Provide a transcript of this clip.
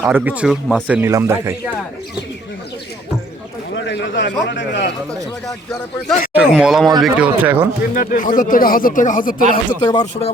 আরো কিছু মাছের নিলাম দেখাই। মলা মাছ বিক্রি হচ্ছে এখন। 1000 টাকা, 1000 টাকা, 1000 টাকা, 1000 টাকা, 1200 টাকা।